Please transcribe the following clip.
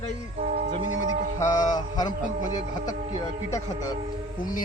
काही जमिनीमध्ये हार्मफुल म्हणजे घातक कीटक खातं, हुमणी.